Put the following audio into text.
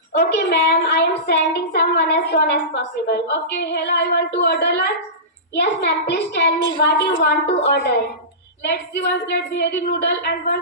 Okay, ma'am, I am sending someone as soon as possible. Okay, hello, I want to order lunch. Yes, ma'am, please tell me what you want to order. Let's see, one plate biryani noodle and one